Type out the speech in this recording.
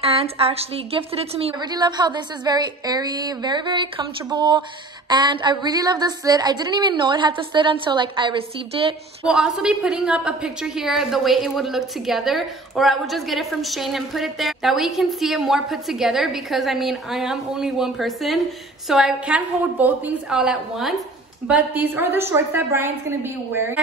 Aunt actually gifted it to me. I really love how this is very airy, very, very comfortable. And I really love the slit. I didn't even know it had the slit until like I received it. We'll also be putting up a picture here the way it would look together, or I would just get it from Shein and put it there. That way you can see it more put together because I mean, I am only one person, so I can't hold both things all at once. But these are the shorts that Brian's gonna be wearing.